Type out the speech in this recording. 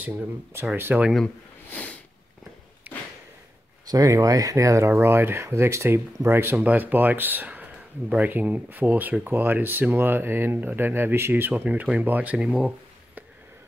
Selling them. So anyway, now that I ride with XT brakes on both bikes, braking force required is similar and I don't have issues swapping between bikes anymore.